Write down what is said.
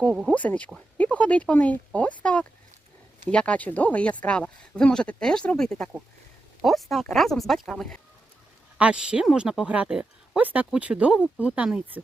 Гусеничку і походить по неї. Ось так. Яка чудова і яскрава. Ви можете теж зробити таку. Ось так, разом з батьками. А ще можна пограти ось таку чудову плутаницю.